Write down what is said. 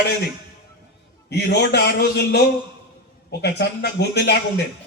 పడేది. ఈ రోడ్డు ఆ రోజుల్లో ఒక సన్న గొంతులాగా ఉండేది.